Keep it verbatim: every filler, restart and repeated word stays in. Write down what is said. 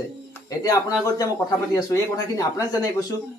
এতিয়া আপোনাৰ আগত যে মই কথা পাতি আছোঁ, এই কথাখিনি আপোনাক যেনেকৈ কৈছোঁ।